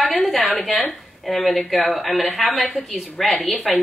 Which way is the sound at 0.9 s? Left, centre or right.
Centre.